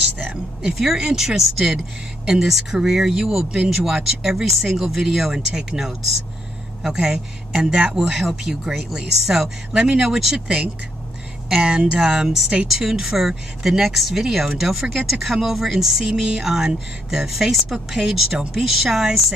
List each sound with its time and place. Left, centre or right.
0.6 s a man's voice: centre
10.3 s speech: right; by 19.0 s centre